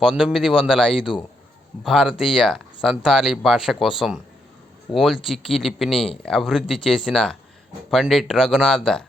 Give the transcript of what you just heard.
1905 భారతీయ సంథాలీ భాష కోసం ఓల్ చికీ లిపిని అభివృద్ధి చేసిన పండిట్ రఘునాథ్.